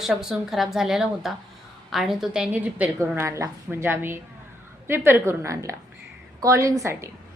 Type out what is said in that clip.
वर्षापासून खराब झालेला होता आणि तो त्यांनी रिपेअर करून आणला, म्हणजे आम्ही रिपेअर करून आणला कॉलिंगसाठी.